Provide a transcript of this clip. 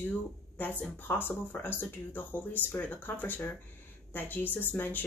That's impossible for us to do. The Holy Spirit, the Comforter that Jesus mentioned.